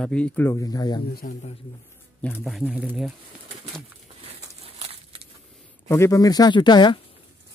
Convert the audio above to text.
Tapi iku lho yang sayang. Sampah semua. Nyampahnya itu ya. Oke pemirsa, sudah ya.